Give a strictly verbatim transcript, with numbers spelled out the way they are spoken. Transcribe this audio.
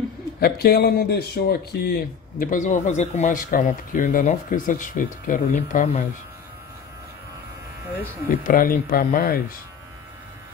É porque ela não deixou aqui. Depois eu vou fazer com mais calma, porque eu ainda não fiquei satisfeito. Quero limpar mais. Tá deixando. E para limpar mais,